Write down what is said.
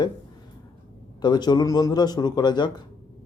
তবে চলুন বন্ধুরা, শুরু করা যাক।